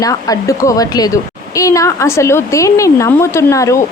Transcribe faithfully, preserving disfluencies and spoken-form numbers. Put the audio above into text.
అడ్డుకోవట్లేదు. ఈయన అసలు దేన్ని నమ్ముతున్నారు?